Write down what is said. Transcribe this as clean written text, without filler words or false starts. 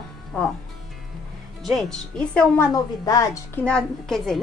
Ó. Gente, isso é uma novidade que, quer dizer,